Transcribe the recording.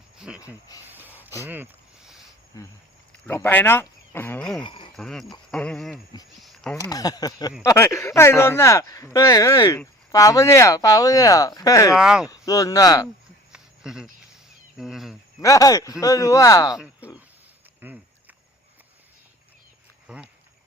ลงไปเนาะ เฮ้ย เฮ้ย หล่นน่ะ เฮ้ย เฮ้ย เปล่าปะเนี่ย เปล่าปะเนี่ย เฮ้ย หล่นน่ะ เฮ้ย ไม่รู้อ่ะ